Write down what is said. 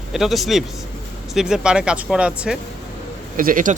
এটা হচ্ছে স্লিভসের পাড়ে কাজ করা আছে। এই যে এটা।